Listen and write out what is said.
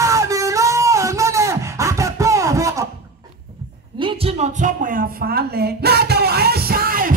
mli nɔŋŋ ŋmɛnɛ akɛkpɔɔ wɔ. Ni ji nɔtɔmɔi afaa lɛ. Ni akɛ wɔ eshai